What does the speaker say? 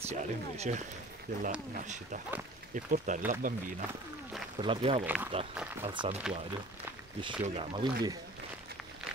Invece della nascita e portare la bambina per la prima volta al santuario di Shiogama. Quindi